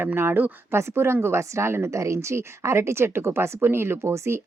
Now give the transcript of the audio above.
నాడు పసుపు రంగు వస్త్రాలను ధరించి అరటి చెట్టుకు పసుపు నీళ్లు పోసి.